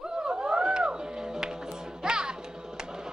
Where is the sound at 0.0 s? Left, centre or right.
Right.